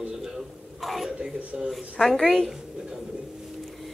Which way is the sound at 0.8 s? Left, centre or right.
Centre.